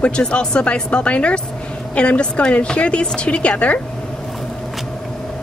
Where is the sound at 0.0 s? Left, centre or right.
Left.